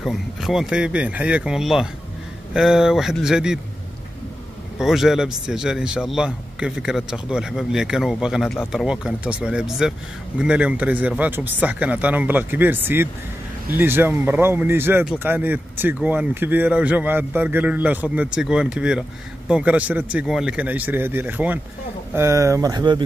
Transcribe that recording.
اخوان طيبين، حياكم الله. واحد الجديد بعجاله باستعجال ان شاء الله. كيف فكرة تاخذوها الحباب اللي كانوا باغيين هاد ال A3، كانوا اتصلوا عليها بزاف وقلنا لهم تريزيرفات، وبصح كان عطانا مبلغ كبير السيد اللي جا من برا، ومني جا تلقاني تيغوان كبيرة وجا مع الدار قالوا له لا خذنا التيغوان كبيرة. donc راه شرا التيغوان اللي كان يشري هذه الاخوان. مرحبا.